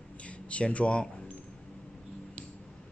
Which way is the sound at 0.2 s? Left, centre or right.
Left.